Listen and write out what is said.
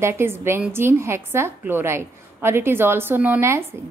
That is benzene hexachloride, or it is also known as